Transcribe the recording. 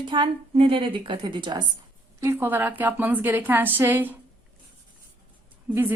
Nelere dikkat edeceğiz? İlk olarak yapmanız gereken şey bizi